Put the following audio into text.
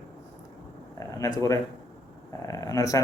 അങ്ങനത്തെ കുറേ അങ്ങനെ.